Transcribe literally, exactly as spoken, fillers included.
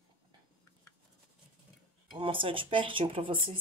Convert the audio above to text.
Vou mostrar de pertinho pra vocês.